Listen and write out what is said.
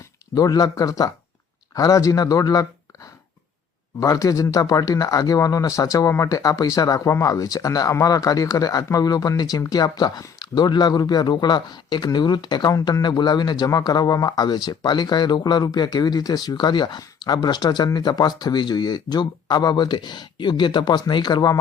1.5 લાખ કરતા હરાજીના 1.5 લાખ ભારતીય જનતા પાર્ટીના આગેવાનોને સાચવવા માટે આ પૈસા રાખવામાં આવે છે અને અમારા કાર્યકરે આત્મવિલોપનની ચીમકી આપતા 1.5 લાખ રૂપિયા રોકડા એક નિવૃત્ત એકાઉન્ટન્ટને બોલાવીને જમા કરાવવામાં આવે છે. પાલિકાએ રોકડા રૂપિયા કેવી રીતે સ્વીકાર્યા? આ ભ્રષ્ટાચારની તપાસ થવી જોઈએ. જો આ બાબતે યોગ્ય તપાસ નહીં કરવામાં